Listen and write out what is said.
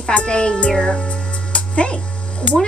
Day a year thing. One